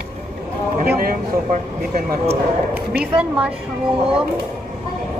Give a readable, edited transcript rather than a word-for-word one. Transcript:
Ano na yung so far? Beef and mushroom. Beef and mushroom.